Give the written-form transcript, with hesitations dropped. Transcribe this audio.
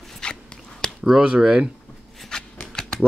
Roserade.